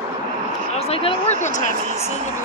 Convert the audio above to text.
I was like that at work one time, and instead of